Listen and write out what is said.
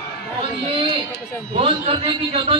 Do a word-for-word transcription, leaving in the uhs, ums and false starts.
और ये गोल करने की जदोजहद।